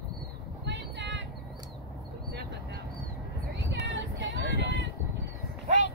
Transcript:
Play him, Zach. Zach got that one. There you go. Stay on him. Help!